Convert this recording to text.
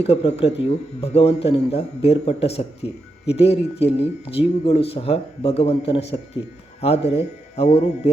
ಪ್ರಕೃತಿಯು ಭಗವಂತನಿಂದ ಬೇರ್ಪಟ್ಟ ಶಕ್ತಿ. ಇದೇ ರೀತಿಯಲ್ಲಿ ಜೀವಿಗಳು ಸಹ ಭಗವಂತನ ಶಕ್ತಿ, ಆದರೆ ಅವರು.